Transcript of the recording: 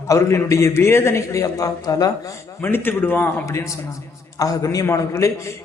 அவர்களினுடைய வேதனைகளை அல்லாஹ் தாலா மன்னித்து விடுவான் அப்படின்னு சொன்னாங்க. ஆக கண்ணியமானவர்களே,